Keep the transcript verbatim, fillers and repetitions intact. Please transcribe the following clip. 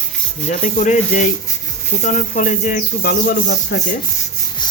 যাতে করে যেই কুটানোর ফলে যে একটু বালু বালু ভাব থাকে।